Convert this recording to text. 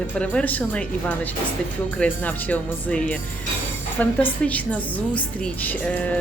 Неперевершена Іваночки Стефюк краєзнавчого музею. Фантастична зустріч.